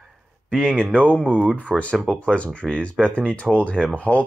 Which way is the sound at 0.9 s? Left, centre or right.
Left.